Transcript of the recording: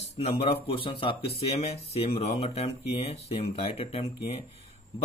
Number of questions आपके same है, same wrong attempt किए हैं, same right attempt किए हैं।